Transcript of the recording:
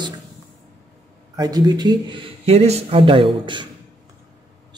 IGBT. Here is a diode.